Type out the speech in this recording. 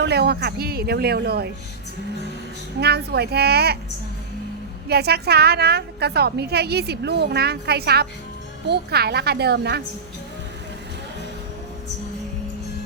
เร็วๆอะค่ะพี่เร็วๆเลย งานสวยแท้ อย่าชักช้านะ กระสอบมีแค่ 20 ลูกนะ ใครช้า ปุ๊บขายราคาเดิมนะ